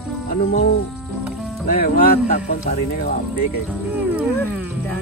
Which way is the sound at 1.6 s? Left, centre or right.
Left.